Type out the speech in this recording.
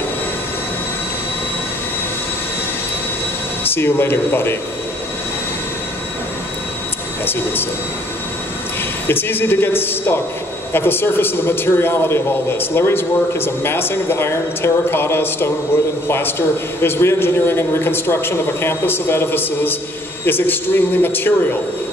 See you later, buddy, as he would say. It's easy to get stuck at the surface of the materiality of all this. Larry's work is amassing of the iron, terracotta, stone, wood, and plaster. His re-engineering and reconstruction of a campus of edifices is extremely material.